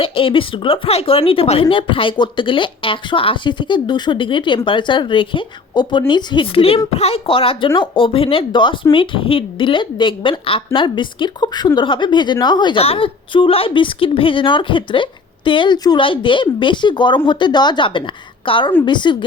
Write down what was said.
এই বিস্কুটগুলো ফ্রাই করে নিতে পারেন। ওভেনে ফ্রাই করতে গেলে 180 থেকে 200 ডিগ্রি টেম্পারেচার রেখে ওপর নিচ hit. Slim fry করার জন্য ওভেনে 10 মিনিট হিট দিলে দেখবেন আপনার বিস্কিট খুব সুন্দরভাবে ভেজে নেওয়া হয়ে যাবে। আর চুলায় বিস্কিট ভেজে নেওয়ার ক্ষেত্রে তেল চুলায় দিয়ে বেশি গরম হতে দেওয়া যাবে না, কারণ বিস্কিট।